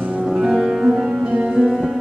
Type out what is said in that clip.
(no speech)